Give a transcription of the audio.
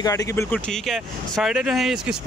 गाड़ी की बिल्कुल ठीक है। साइडें जो हैं इसकी।